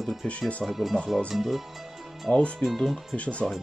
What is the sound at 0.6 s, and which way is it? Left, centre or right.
Speech, centre.